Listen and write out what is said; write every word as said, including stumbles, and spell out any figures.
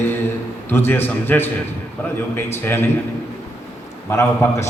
તું જે સમજે છે, બરાબર, એવું કંઈ છે નહીં. મારા પપ્પા.